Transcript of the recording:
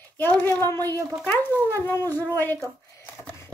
Я уже вам ее показывала в одном из роликов.